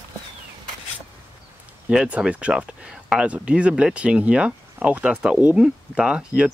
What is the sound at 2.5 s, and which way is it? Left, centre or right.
Speech, centre.